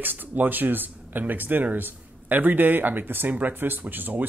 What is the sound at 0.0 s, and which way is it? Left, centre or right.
Speech, right.